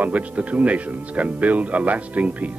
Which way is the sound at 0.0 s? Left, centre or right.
Right.